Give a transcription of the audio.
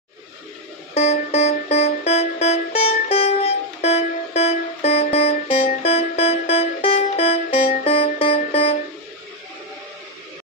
(no speech)